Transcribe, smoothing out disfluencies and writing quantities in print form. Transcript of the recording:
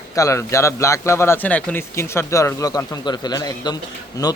Colour. যারা black লাভার আছেন, এখন স্ক্রিনশট দিয়ে অর্ডারগুলো কনফার্ম করে ফেলেন। একদম।